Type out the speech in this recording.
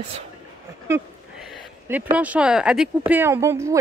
Les planches à découper en bambou,